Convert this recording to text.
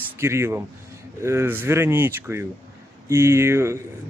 З Кирилом, з Веронічкою. І